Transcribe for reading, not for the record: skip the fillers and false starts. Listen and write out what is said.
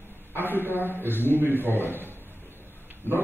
Africa is moving forward. Not